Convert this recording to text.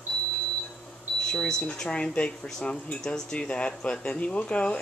I'm sure he's going to try and beg for some. He does do that, but then he will go